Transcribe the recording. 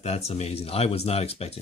That's amazing. I was not expecting.